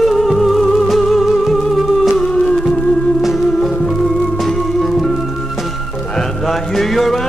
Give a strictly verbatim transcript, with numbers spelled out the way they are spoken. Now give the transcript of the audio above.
And I hear your